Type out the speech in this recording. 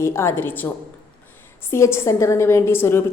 ആദരിച്ചു. CH സെന്ററിന് വേണ്ടി സ്വരൂപിച്ച.